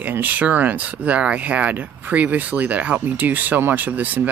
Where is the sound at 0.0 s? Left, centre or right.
Right.